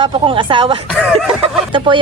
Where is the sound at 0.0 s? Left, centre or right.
Centre.